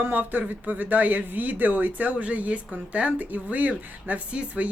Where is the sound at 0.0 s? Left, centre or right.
Right.